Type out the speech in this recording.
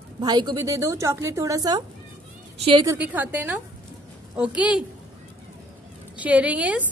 भाई को भी दे दो चॉकलेट थोड़ा सा, शेयर करके खाते हैं ना। Okay, sharing is.